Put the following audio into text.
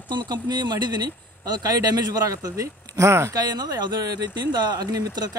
ಮತ್ತೊಂದು ಕಂಪ್ನಿ ಮಾಡಿದ್ದೀನಿ, ಅದು ಕಾಯಿ ಡ್ಯಾಮೇಜ್ ಬರಾಕತ್ತದಿ. ಈ ಕಾಯಿ ಅನ್ನೋದು ಯಾವುದೇ ರೀತಿಯಿಂದ ಅಗ್ನಿಮಿತ್ರ.